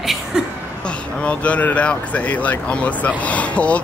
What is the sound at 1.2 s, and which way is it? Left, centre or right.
Speech, centre.